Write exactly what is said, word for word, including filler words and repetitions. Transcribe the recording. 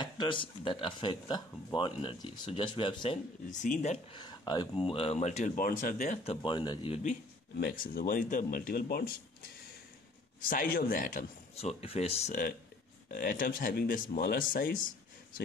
Factors that affect the bond energy. So just we have seen, seen that uh, if uh, multiple bonds are there, the bond energy will be max. So one is the multiple bonds. Size of the atom. So if it's uh, atoms having the smaller size, so